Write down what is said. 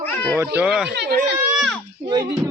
Oto.